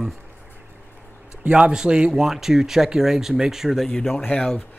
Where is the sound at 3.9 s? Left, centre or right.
Centre.